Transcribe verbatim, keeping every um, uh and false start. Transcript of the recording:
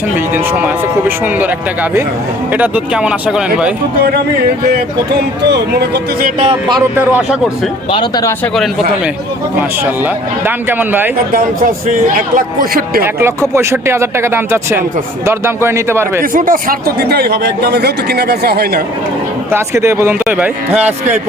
বিশ দিন সময় আছে। খুবই সুন্দর একটা গাভী। এটা দুধ কেমন আশা করেন ভাই? তো আমি যে প্রথম তো মনে করতেছি এটা বারো তেরো আশা করছি। বারো তেরো আশা করেন প্রথমে, মাশাল্লাহ। দাম কেমন ভাই? এটার দাম চাচ্ছি এক লাখ পঁয়ষট্টি। এক লক্ষ পঁয়ষট্টি হাজার টাকা দাম চাচ্ছেন, দাম চাচ্ছি। দরদাম করে নিতে পারবে? কিছুটা ছাড় তো দিতেই হবে, এক দামে যেহেতু কিনা বেচা হয় না। তো আজকে দিয়ে পর্যন্তই ভাই। হ্যাঁ, আজকে এই।